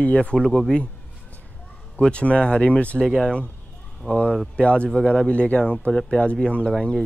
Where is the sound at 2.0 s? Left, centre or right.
Left.